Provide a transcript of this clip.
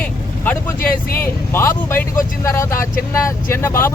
కడుపు చేసి బాబు బయటకు వచ్చిన తర్వాత చిన్న చిన్న బాబు.